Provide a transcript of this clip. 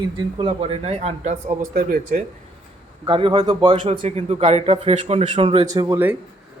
Engine খোলা পড়ে নাই, আনটাচ অবস্থায় রয়েছে। গাড়ির হয়তো বয়স হয়েছে, কিন্তু গাড়িটা ফ্রেশ কন্ডিশন রয়েছে বলেই।